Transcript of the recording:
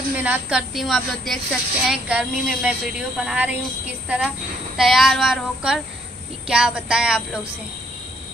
मेहनत करती हूँ। आप लोग देख सकते हैं गर्मी में मैं वीडियो बना रही हूँ किस तरह तैयार वार होकर, क्या बताएं आप लोग से।